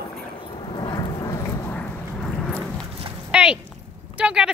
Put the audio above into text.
Hey, don't grab a